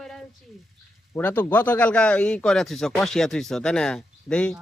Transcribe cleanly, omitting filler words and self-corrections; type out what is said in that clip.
ওটা তো গতকালকা ই করে থুইছ, কষিয়া থুইছ, তাই না? দেই।